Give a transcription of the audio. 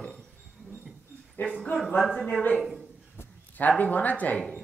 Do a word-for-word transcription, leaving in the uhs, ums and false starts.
It's good once in a way. शादी होना चाहिए।